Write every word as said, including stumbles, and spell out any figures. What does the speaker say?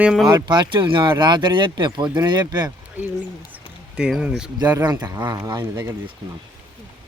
First రాత్రి చెప్పే, పొద్దున చెప్పే. జర్రంతా ఆ, ఆయన దగ్గర తీసుకున్నాం.